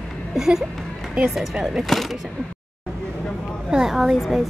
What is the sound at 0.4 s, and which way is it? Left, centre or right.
Speech, centre.